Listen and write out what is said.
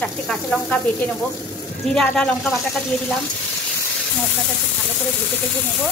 চারটে কাঁচা লঙ্কা বেটে নেবো। জিরা আদা লঙ্কা বাটাটা দিয়ে দিলাম। মশলাটা একটু ভালো করে ভেজে টেজে নেবো।